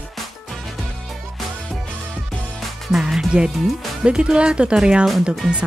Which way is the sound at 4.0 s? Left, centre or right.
Centre.